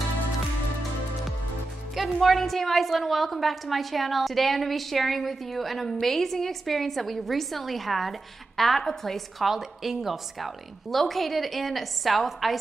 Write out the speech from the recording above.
Good morning, Team Iceland. Welcome back to my channel. Today I'm going to be sharing with you an amazing experience that we recently had at a place called Ingólfsskáli. Located in South